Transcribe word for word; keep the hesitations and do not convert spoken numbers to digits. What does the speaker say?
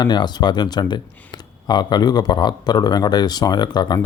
ఆస్వాదించండి. ఆ కలియుగ పరాత్పరుడు వెంకటేశ్వర స్వామి యొక్క అఖండ.